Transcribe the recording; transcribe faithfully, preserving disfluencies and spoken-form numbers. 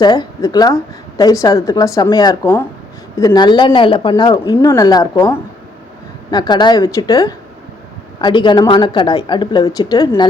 இதுக்கெலாம் தயிர் சாதத்துக்கெலாம் செம்மையாக இருக்கும். இது நல்லெண்ணெயில் பண்ணால் இன்னும் நல்லாயிருக்கும். நான் கடாயை வச்சுட்டு, அடிகனமான கடாய் அடுப்பில் வச்சுட்டு.